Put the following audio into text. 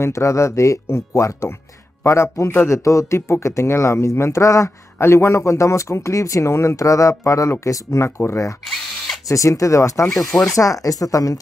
Entrada de un cuarto para puntas de todo tipo que tengan la misma entrada. Al igual no contamos con clip, sino una entrada para lo que es una correa. Se siente de bastante fuerza. Esta también.